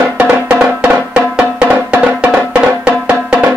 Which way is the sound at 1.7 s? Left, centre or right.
Right.